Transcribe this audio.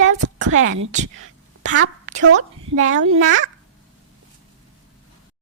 แขวน พับชุดแล้วนะ